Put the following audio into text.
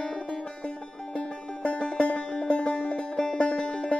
(no speech)